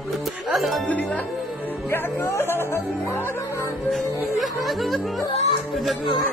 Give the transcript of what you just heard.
Alhamdulillah. Enggak gol. Alhamdulillah. Udah dulu.